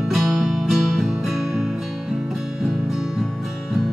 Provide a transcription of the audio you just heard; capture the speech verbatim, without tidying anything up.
(no speech)